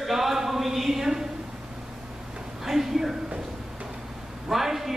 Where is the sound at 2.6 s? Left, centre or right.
Centre.